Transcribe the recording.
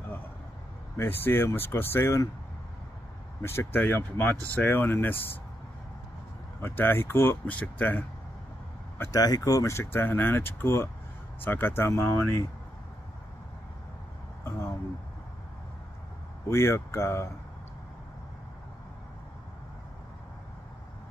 Mesi-miskwasewan, mishikta-ayampimaatisewan, anis otahikohk, mishikta-nanijikohk, sakatamawani wiyak.